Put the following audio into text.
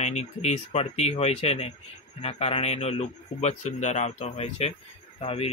એની crease પડતી હોય છે ને, એના કારણે એનો લુક ખૂબ જ સુંદર આવતો હોય છે. તો આવી.